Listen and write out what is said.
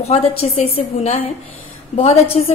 बहुत अच्छे से इसे भुना है। बहुत अच्छे से।